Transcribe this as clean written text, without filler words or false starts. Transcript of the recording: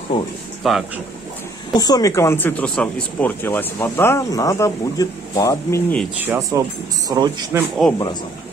Также. У сомиков анцитрусов испортилась вода, надо будет подменить. Сейчас вот срочным образом.